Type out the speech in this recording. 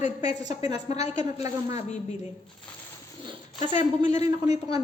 Pesos sa Pinas, marami ka na talagang mabibili. Kasi bumili rin ako nitong ano,